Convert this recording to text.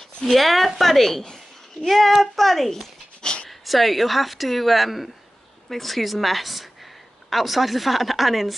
Yeah, buddy. Yeah, buddy. So you'll have to excuse the mess outside of the van and inside.